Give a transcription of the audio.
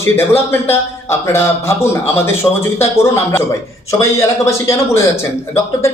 সেই ডেভেলপমেন্টটা আপনারা ভাবুন, আমাদের সহযোগিতা করুন। আমরা সবাই সবাই এলাকাবাসী কেন বলে যাচ্ছেন ডক্টরদের।